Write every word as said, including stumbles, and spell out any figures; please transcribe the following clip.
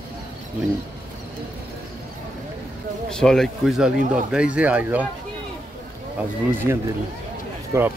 Lindo. Pessoal, olha aí que coisa linda, ó. dez reais, ó. As blusinhas dele. Os crop.